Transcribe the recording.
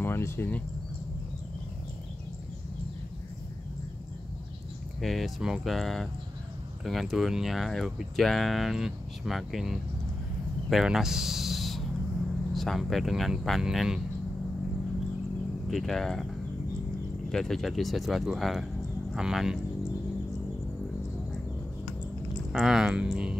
Semua di sini. Oke, semoga dengan turunnya air hujan semakin bernas sampai dengan panen, tidak terjadi sesuatu hal, aman. Amin.